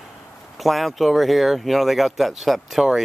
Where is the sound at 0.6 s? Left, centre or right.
Centre.